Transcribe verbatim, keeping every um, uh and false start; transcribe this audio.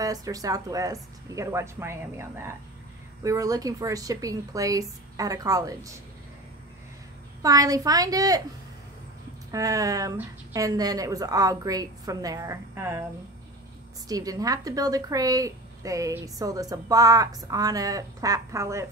Or Southwest. You gotta watch Miami on that. We were looking for a shipping place at a college. Finally find it. Um, and then it was all great from there. Um, Steve didn't have to build a crate. They sold us a box on a pallet.